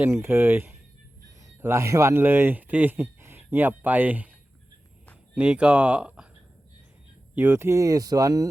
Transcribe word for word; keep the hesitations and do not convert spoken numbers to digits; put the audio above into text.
ช่นเคย หลายวันเลยที่ เงียบไป นี่ก็ อยู่ที่สวน